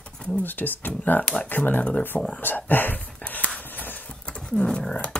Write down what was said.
Those just do not like coming out of their forms. All right.